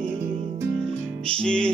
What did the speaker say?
She